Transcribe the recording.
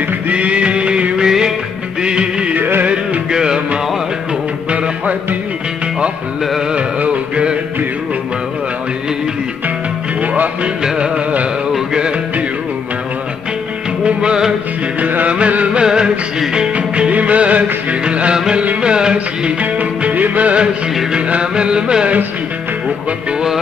ودي ودي ألقى معاكم فرحتي وأحلى أوقاتي ومواعيدي، وأحلى أوقاتي ومواعيدي. وماشي بالأمل ماشي، ماشي بالأمل ماشي، ماشي بالأمل ماشي، وخطوة.